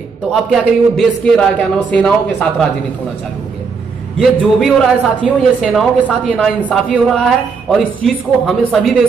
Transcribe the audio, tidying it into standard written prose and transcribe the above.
तो अब क्या करिए, वो देश के क्या नाम सेनाओं के साथ राजनीति होना चालू हो गया। ये जो भी हो रहा है साथियों, ये सेनाओं के साथ ये नाइंसाफी हो रहा है और इस चीज को हमें सभी देश।